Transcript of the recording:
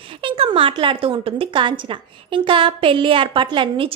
ఇంకా మాట్లాడుతూ ఉంటుంది కాంచన. ఇంకా పెళ్లి ఏర్పాట్లు అన్నీ.